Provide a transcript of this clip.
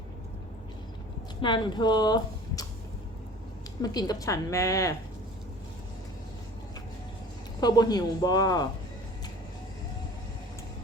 มาหนูเธอ มากินกับฉันแม่ เธอบ่หิวบ่?